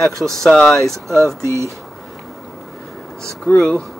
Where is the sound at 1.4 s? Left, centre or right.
Right.